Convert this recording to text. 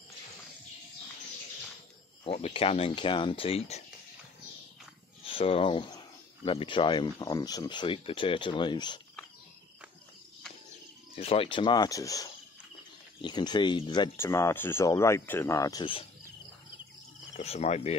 What they can and can't eat. So let me try them on some sweet potato leaves. It's like tomatoes. You can feed red tomatoes or ripe tomatoes, because they might be